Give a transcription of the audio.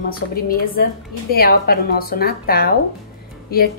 Uma sobremesa ideal para o nosso Natal. E aqui